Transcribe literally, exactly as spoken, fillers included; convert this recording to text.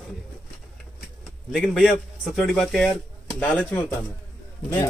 लेकिन भैया सबसे बड़ी बात क्या है यार, लालच में बताना। मैं।